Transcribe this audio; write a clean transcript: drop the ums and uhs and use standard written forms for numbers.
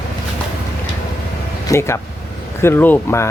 นี่ครับ ขึ้นรูปมา